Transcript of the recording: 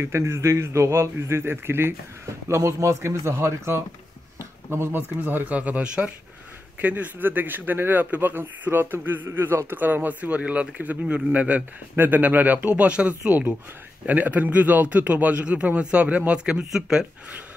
Gerçekten %100 doğal, %100 etkili. Lamos maskemiz de harika. Lamos maskemiz de harika arkadaşlar. Kendi üstümüze değişik deneyler yapıyor. Bakın suratım gözaltı kararması var yıllardır. Kimse bilmiyor neden, ne denemeler yaptı. O başarısız oldu. Yani efendim gözaltı torbacıklığı falan vesaire maskemiz süper.